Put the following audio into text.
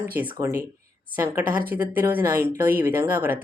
చేసుకోండి. సంకటహర చతుర్థి రోజున ఇంట్లో ఈ విధంగా వ్రతం.